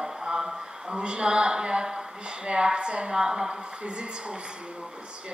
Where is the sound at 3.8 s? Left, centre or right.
Right.